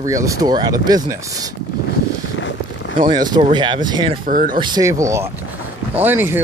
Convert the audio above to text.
Every other store out of business. The only other store we have is Hannaford or Save-A-Lot. Well, anywho,